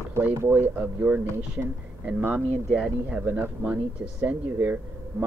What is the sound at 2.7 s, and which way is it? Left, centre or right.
A man's voice, centre.